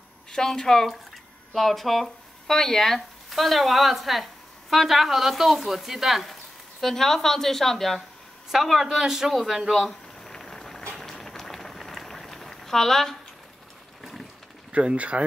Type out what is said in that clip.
生抽、老抽，放盐，放点娃娃菜，放炸好的豆腐、鸡蛋，粉条放最上边，小火炖15分钟。好了。真馋。